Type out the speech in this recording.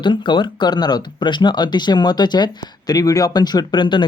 Cover करणार आहोत. प्रश्न अतिशय महत्त्वाचे आहेत, तरी व्हिडिओ आपण शेवटपर्यंत.